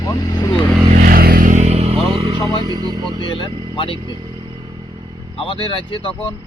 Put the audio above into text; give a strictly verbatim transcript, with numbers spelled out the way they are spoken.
তখন শুরু হয়েছে। পরবর্তী সময় বিদ্যুৎ মন্ত্রী এলেন মানিক দে। আমাদের রাজ্যে তখন।